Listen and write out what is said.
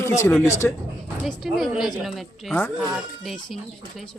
কি ছিল লিস্টে? লিস্টে না এগুলো ছিল ম্যাট্রেস, হ্যাঁ? খাট, বেসিন, সুকেশ।